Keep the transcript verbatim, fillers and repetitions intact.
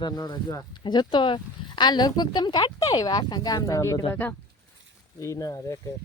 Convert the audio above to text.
જો તો આ લગભગ તમે કાઢતા આવ્યા આખા ગામના ગેડવા ગામ. ઈ ના રેકે.